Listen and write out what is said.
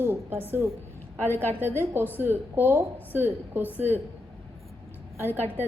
பசு. அதுக்கு அடுத்தது கொசு, கோ சு கொசு. அதுக்கு அடுத்தது.